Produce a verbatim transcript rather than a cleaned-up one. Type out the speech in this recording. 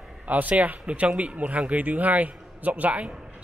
À, xe được trang bị một hàng ghế thứ hai rộng rãi.